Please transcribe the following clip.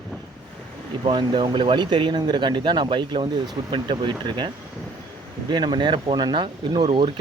இப்போ அந்த உங்களுக்கு வழி தெரியணுங்கிறக்காண்டி தான் நான் பைக்கில் வந்து ஷூட் பண்ணிட்டு போயிட்டுருக்கேன். இப்படியே நம்ம நேராக போனோன்னா இன்னும் ஒரு 1.